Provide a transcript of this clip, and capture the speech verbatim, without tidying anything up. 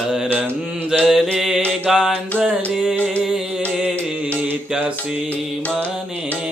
रंजले गांजले त्यासी मने.